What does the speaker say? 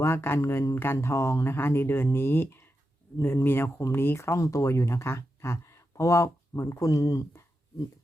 ว่าการเงินการทองนะคะ ในเดือนนี้ เดือนมีนาคมนี้คล่องตัวอยู่นะคะค่ะ เพราะว่าเหมือนคุณ